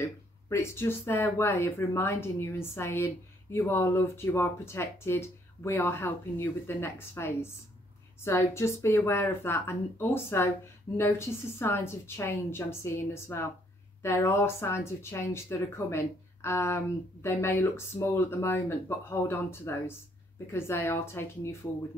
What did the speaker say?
But it's just their way of reminding you and saying, you are loved, you are protected, we are helping you with the next phase. So just be aware of that, and also notice the signs of change I'm seeing as well. There are signs of change that are coming. They may look small at the moment, but hold on to those because they are taking you forward.